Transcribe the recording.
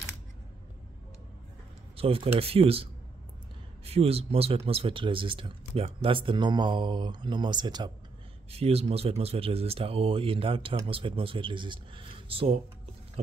So we've got a fuse, MOSFET, MOSFET, resistor. Yeah, that's the normal setup. Fuse, MOSFET, MOSFET, resistor, or inductor, MOSFET, MOSFET, resistor. So